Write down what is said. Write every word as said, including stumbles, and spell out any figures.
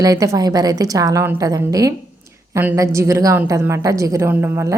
అయితే ఫైబర్ అయితే చాలా ఉంటుందండి. అండ్ జిగురుగా ఉంటుంది అన్నమాట. జిగురు ఉండడం వల్ల.